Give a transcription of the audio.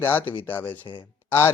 રાત વિતાવે છે. આ.